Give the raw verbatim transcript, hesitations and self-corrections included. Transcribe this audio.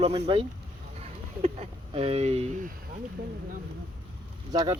আমিন ভাই, এই জায়গাটা।